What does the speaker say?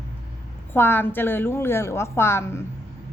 ความเจริญรุ่งเรืองหรือว่าความ